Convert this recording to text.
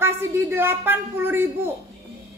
Kasih di 80.000.